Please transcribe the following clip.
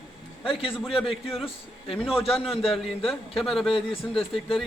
Herkesi buraya bekliyoruz. Emine Hoca'nın önderliğinde Kemer'e Belediyesi'nin destekleri.